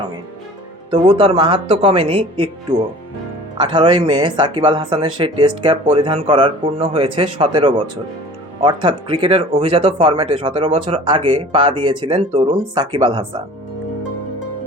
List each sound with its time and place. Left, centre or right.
0.9 s speech: centre
3.6 s speech: centre